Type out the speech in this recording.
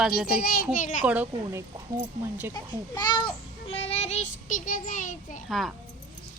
वाजले तरी खूप कडक ऊन आहे, खूप म्हणजे खूप. मला रिष्टिका जायचंय. हा.